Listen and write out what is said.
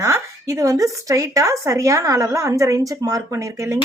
இது வந்து ஸ்ட்ரைட்டாக சரியான அளவில் 5.5 இன்ச்சுக்கு மார்க் பண்ணியிருக்கேன் இல்லைங்களா.